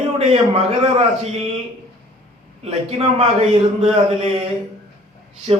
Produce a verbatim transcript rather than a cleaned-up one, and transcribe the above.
சனியுடைய மகர ராசியில் லக்கினமாக இருந்து அதிலே.